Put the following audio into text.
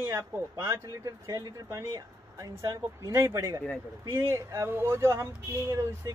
आपको 5 litre 6 litre पानी इंसान को पीना ही पड़ेगा। पीना ही पड़ेगा। पीने अब वो जो हम पियेंगे तो इससे।